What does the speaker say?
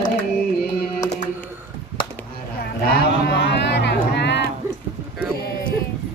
Ram Ram.